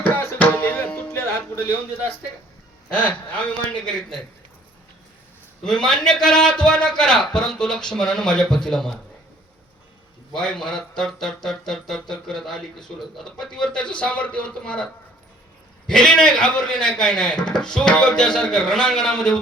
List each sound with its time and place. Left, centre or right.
0.1 s music: centre
2.9 s speech: centre
5.6 s speech: centre
10.3 s speech: centre
15.9 s speech: centre